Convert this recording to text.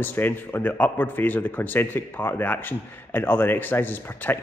Strength on the upward phase of the concentric part of the action in other exercises, particularly.